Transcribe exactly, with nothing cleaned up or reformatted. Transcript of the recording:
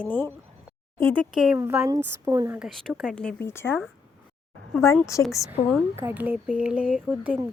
ಇದಕ್ಕೆ ಒಂದು ಸ್ಪೂನ್ ಆಗಷ್ಟು ಕಡಲೆ ಬೀಜ, ಒಂದು ಚಿಕ್ಕ ಸ್ಪೂನ್ ಕಡಲೆಬೇಳೆ, ಉದ್ದಿನ.